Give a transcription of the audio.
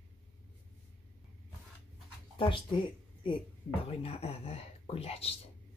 Tashti i dojna edhe kuleqt.